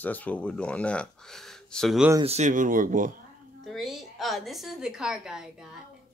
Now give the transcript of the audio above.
That's what we're doing now. So go ahead and see if it'll work, boy. 3. Oh, this is the car guy I got.